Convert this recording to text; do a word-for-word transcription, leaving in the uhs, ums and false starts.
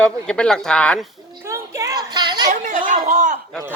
เก็บเป็นหลักฐาน ครึ่งแก้วแล้วไม่เหลือแก้วพอ หลักฐ